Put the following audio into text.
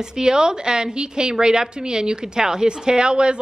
Field, and he came right up to me, and you could tell his tail was